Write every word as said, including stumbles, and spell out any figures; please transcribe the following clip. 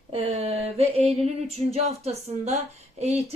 Ee, ve Eylül'ün üçüncü haftasında eğitim